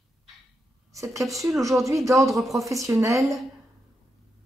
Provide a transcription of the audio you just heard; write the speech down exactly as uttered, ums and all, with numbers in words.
Cette capsule aujourd'hui d'ordre professionnel.